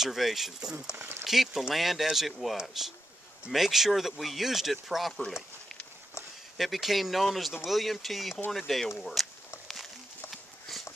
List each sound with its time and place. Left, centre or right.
0.0 s speech: centre
0.9 s speech: right
1.2 s speech: centre
6.5 s speech: centre